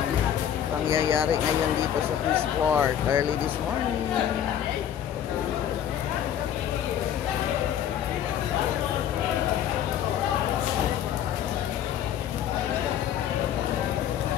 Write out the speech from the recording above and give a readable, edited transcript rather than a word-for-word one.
Pangyayari ngayon dito sa Fishport early this morning.